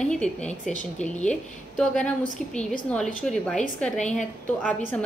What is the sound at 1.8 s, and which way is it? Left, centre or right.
A woman's voice, centre.